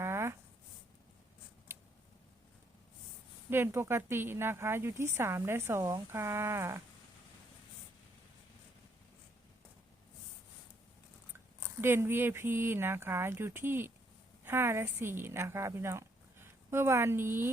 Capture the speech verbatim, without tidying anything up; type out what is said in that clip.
เด่นปกตินะคะอยู่ที่สามและสองค่ะ เด่น วี ไอ พี นะคะอยู่ที่ ห้าและสี่นะคะพี่น้อง เมื่อวานนี้